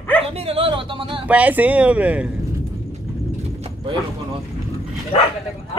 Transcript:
Yo mire el oro, de todas maneras. Pues sí, hombre. Pues yo lo conozco.